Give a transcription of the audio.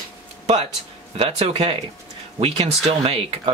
But that's okay. We can still make a